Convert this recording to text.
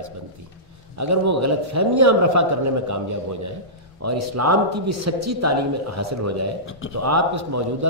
बनती। अगर वो गलत फहमियाँ हम रफ़ा करने में कामयाब हो जाएँ और इस्लाम की भी सच्ची तालीम हासिल हो जाए तो आप इस मौजूदा।